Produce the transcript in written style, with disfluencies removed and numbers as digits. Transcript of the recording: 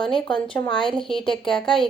కొంచెం oil heat ఎక్కాక.